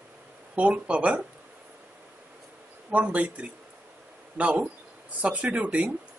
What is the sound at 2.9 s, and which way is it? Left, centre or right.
Speech, right.